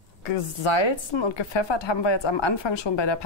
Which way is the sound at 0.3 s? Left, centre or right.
Left.